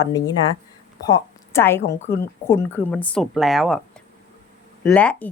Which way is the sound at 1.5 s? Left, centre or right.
Centre.